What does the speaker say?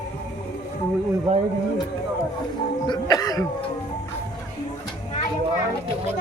ওই বাইরে।